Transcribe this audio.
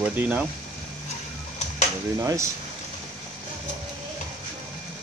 Ready now. Very nice.